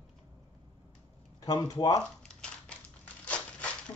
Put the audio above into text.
Comtois.